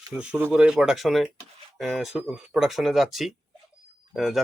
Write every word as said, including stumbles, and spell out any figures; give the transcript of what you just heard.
শুরু করে প্রোডাকশনে প্রোডাকশনে যাচ্ছি।